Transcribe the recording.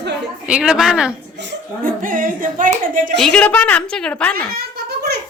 इकडे पहा ना. इकडे पहा ना, आमच्याकडे पहा ना.